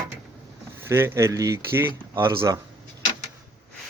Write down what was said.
F52 arıza.